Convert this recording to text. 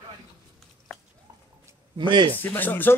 Meya.